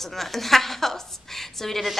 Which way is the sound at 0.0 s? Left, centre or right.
Centre.